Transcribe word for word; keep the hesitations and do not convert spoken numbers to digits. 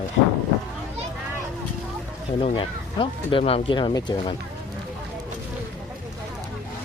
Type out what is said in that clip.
ไอ้นู่นไงเอ้าเดินมาเมื่อกี้ทำไมไม่เจอมัน